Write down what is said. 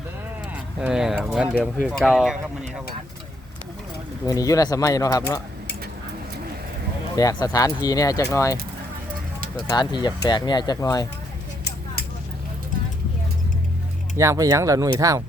เออเหมือนเดิมคือเก่า ครับมื้อนี้ครับผม มื้อนี้อยู่ในสมัยเนาะครับเนาะ แปลกสถานที่เนี่ยจักหน่อย สถานที่อยากแปลกเนี่ยจักหน่อย ย่างไปหยังละหนุ่ยทาง